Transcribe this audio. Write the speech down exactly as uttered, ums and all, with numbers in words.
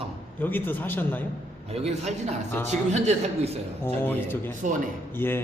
여기도 사셨나요? 아, 여기는 살지는 않았어요. 아. 지금 현재 살고 있어요. 저기 어, 이쪽에. 수원에. 예.